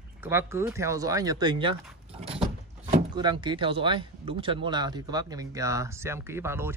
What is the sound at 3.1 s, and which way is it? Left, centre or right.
Speech, centre.